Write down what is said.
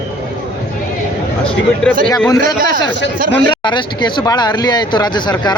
ಅಷ್ಟು ಬಿಟ್ಟರೆ ಈಗ Munirathna sir, Munirathna arrest case ಬಹಳ ಅರ್ಲಿ ಆಯಿತು ರಾಜ್ಯ ಸರ್ಕಾರ.